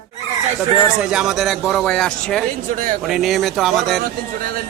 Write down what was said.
তো ভিউয়ার্স, এই যে আমাদের এক বড় ভাই আসছে, উনি নিয়মিত আমাদের।